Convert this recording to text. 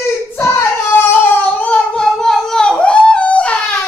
Title!